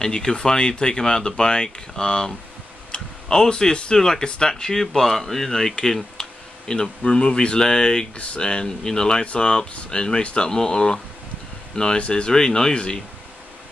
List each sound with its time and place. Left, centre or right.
0.0 s speech: centre
6.7 s speech: left